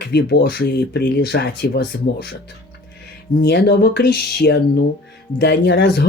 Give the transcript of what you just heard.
Божией прилежати возможет. Не новокрещенну, да не.